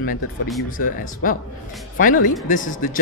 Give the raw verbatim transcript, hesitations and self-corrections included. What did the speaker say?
Method for the user as well. Finally, this is the